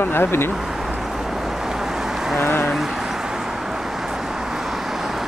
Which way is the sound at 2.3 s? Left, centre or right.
Left.